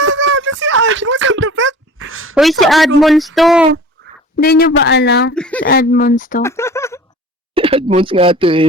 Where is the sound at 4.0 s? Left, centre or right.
Right.